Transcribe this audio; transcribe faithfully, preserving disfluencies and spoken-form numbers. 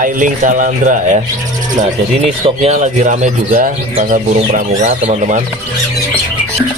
Ailing Kalandra ya. Nah, jadi ini stoknya lagi rame juga pasar burung pramuka teman-teman.